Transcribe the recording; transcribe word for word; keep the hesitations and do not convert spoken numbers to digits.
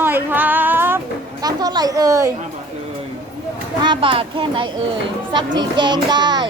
อยครับกำเท่าไหร่เอ่ย ห้าบาทเลย ห้าบาทแค่ไหนเอ่ย สักทีแกงได้